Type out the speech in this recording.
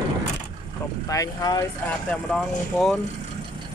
តុបតែងហើយស្អាតតែម្ដងបងប្អូន។